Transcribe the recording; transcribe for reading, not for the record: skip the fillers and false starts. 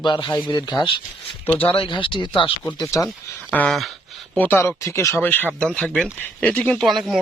Hybrid ঘাস। তো যারা এই ঘাসটি চাষ করতে চান, প্রতারক থেকে সবাই সাবধান থাকবেন। এটি কিন্তু অনেক।